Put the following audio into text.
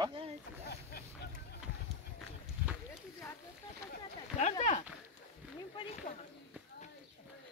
Guarda! Vin un po' di qua.